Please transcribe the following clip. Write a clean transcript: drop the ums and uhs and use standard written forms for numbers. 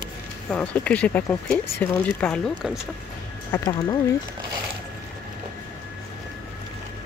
Alors, un truc que j'ai pas compris, c'est vendu par lot comme ça? Apparemment, oui.